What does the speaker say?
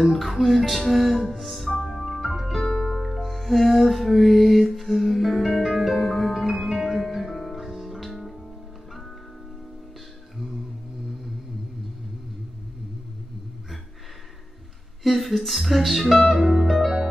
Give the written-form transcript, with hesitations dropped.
And quenches every thirst. If it's special.